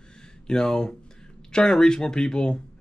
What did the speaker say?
You know, trying to reach more people.